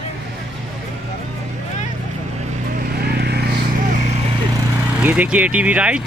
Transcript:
ये देखिए ATV ride.